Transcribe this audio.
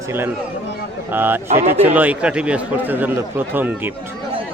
ছিলেন। সেটি ছিল ইকরা টিভি স্পোর্টসের জন্য প্রথম গিফট।